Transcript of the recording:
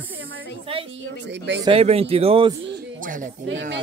6:22.